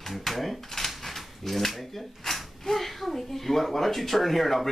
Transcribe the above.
Okay. You gonna make it? Yeah, I'll make it. Why don't you turn here and I'll bring.